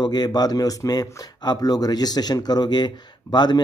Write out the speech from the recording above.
बाद में उसमें आप लोग रजिस्ट्रेशन करोगे, बाद में।